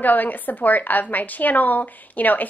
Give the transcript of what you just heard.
Ongoing support of my channel. You know, if